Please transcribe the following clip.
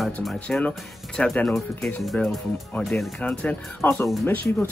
To my channel, tap that notification bell for our daily content. Also, make sure you go